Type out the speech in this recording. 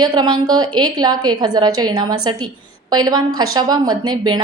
क्रमांक 1,01,000च्या इनामासाठी पैलवान खाशाबा मदने बेणा.